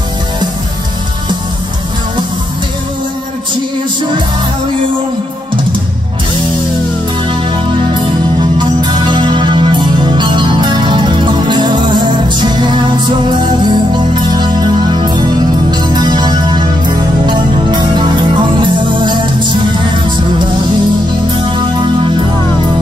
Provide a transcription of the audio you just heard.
No, I never had a chance to love you. I never had a chance to love you. I never had a chance to love you.